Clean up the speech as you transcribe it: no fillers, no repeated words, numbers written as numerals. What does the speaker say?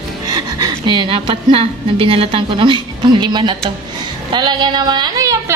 Ayan, apat na. Na binalatan ko na may panglima na to. Talaga naman, ano yung